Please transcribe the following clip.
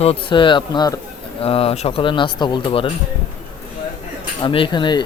হচ্ছে আপনার সকালের নাস্তা বলতে পারেন। আমি এখানে।